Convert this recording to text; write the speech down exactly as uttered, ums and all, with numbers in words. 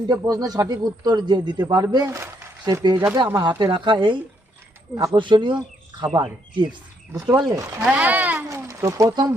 তিনটে প্রশ্নের সঠিক উত্তর যে দিতে পারবে সে পেয়ে যাবে আমার হাতে রাখা এই আকর্ষণীয় খাবার চিপস। বুঝতে পারলে? হ্যাঁ। তো প্রথম।